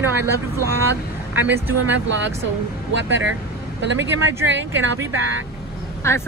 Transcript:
You know, I love to vlog. I miss doing my vlog, so what better? But let me get my drink and I'll be back. All right.